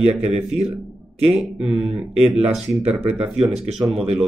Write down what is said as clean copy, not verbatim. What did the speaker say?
Que decir que en las interpretaciones que son modelo